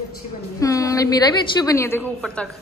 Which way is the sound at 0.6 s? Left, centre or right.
Centre.